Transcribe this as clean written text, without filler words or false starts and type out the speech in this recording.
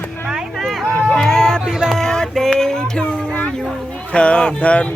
Happy birthday to you. Turn, turn.